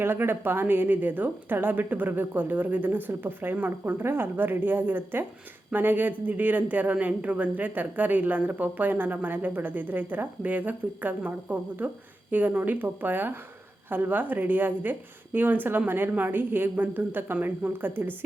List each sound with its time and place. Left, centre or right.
0.0 s a man's voice: right